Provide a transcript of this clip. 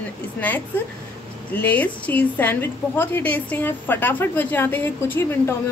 Snacks less चीज़ sandwich बहुत ही tasty हैं, फटाफट बन जाते हैं कुछ ही मिनटों में।